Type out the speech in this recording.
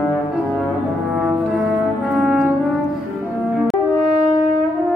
(no speech)